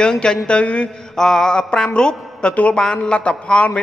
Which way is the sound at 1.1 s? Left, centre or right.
Centre.